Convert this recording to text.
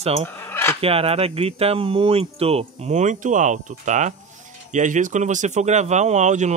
Porque a arara grita muito, muito alto, tá? E às vezes quando você for gravar um áudio no